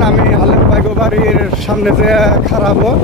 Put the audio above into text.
আমি হালেম ভাইগো বাড়ির সামনে যে খারাপ।